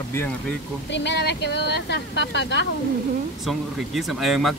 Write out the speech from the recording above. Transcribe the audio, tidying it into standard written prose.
Bien rico. Primera vez que veo esas papas gajos. Son riquísimas. En